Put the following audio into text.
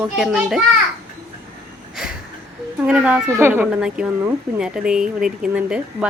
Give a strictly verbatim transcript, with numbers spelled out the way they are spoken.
നോക്കിയുന്നുണ്ട്. അങ്ങനെ ദാ സുധുവിനെ കൊണ്ടുവന്നാക്കി വന്നു. കുഞ്ഞാറ്റ ദേ ഇവിടെ ഇരിക്കുന്നുണ്ട്.